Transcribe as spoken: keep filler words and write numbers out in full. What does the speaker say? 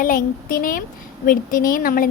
ലെങ്ത്തിനെയും വിഡ്ത്തിനെയും നമ്മൾ.